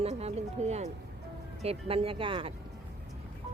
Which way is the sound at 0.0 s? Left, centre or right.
Right.